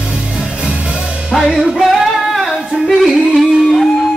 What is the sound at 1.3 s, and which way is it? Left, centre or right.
Music, centre.